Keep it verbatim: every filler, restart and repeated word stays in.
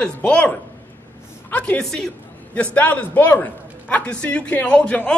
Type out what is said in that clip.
Is boring. I can't see you. Your style is boring. I can see you can't hold your own.